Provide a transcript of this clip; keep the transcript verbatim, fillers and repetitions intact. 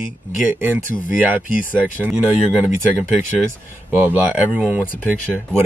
Get into V I P section. You know you're gonna be taking pictures, blah, blah, blah. Everyone wants a picture. What